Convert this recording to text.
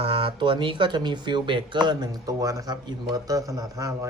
ตัวนี้ก็จะมีฟิวส์เบรกเกอร์ 1 ตัวนะครับ อินเวอร์เตอร์ขนาด 500